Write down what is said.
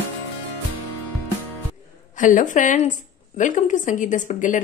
Hello friends, welcome to Sangeetha's Food Gallery.